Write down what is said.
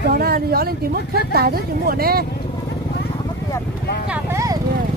Giờ này thì lên tìm mất khách tài thế thì muộn nè.